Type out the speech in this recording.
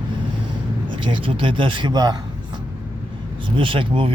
Tak jak tutaj też chyba Zbyszek mówił.